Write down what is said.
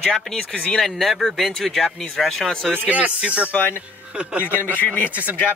Japanese cuisine. I've never been to a Japanese restaurant, so this is gonna be super fun. He's gonna be treating me to some Japanese.